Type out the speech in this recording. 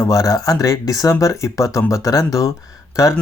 ವಾರ ಅಂದರೆ ಡಿಸೆಂಬರ್ 29ರಂದು.